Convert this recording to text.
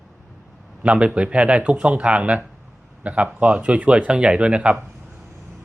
นำไปเผยแพร่ได้ทุกช่องทางนะครับ ก็ช่วยช่างใหญ่ด้วยนะครับ